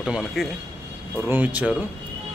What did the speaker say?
మనకి రూమ్ ఇచ్చారు.